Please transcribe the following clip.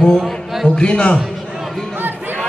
O Grina.